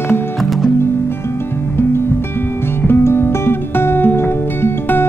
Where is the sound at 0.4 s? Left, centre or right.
Centre.